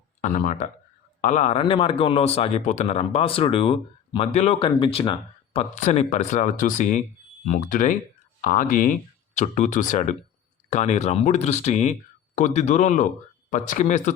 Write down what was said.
అన్నమాట. అలా అరణ్య మార్గంలో సాగిపోతున్న రంభాసురుడు మధ్యలో కనిపించిన పచ్చని పరిసరాలు చూసి ముగ్ధుడై ఆగి చుట్టూ చూశాడు. కానీ రంభుడి దృష్టి కొద్ది దూరంలో పచ్చిక మేస్తూ